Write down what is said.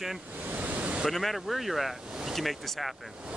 But no matter where you're at, you can make this happen.